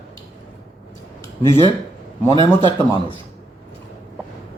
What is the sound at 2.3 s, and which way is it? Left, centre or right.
Speech, right.